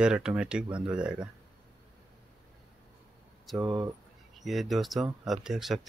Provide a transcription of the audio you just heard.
Automatic बंद हो जाएगा। तो ये दोस्तों आप देख सकते।